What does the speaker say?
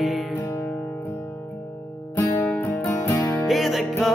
Here they come.